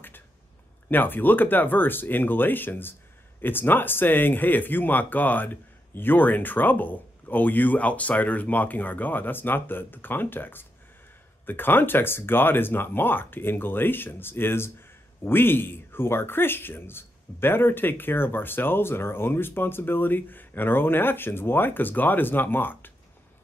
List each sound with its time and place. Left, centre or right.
0.8 s speech: left